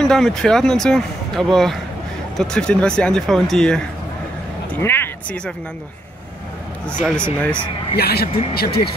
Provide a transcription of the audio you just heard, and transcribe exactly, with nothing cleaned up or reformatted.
Da mit Pferden und so, aber dort trifft jedenfalls die Antifa und die, die Nazis aufeinander. Das ist alles so nice. Ja, ich hab, den, ich hab die.